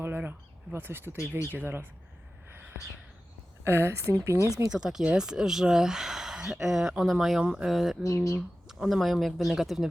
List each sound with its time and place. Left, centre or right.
0.0 s speech: right
3.6 s speech: right
4.7 s speech: centre
8.0 s speech: left
8.4 s speech: centre